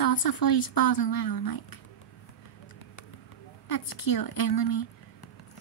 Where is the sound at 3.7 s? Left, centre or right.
Left.